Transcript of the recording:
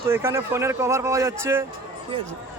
তো এখানে ফোনের কভার পাওয়া যাচ্ছে, ঠিক আছে।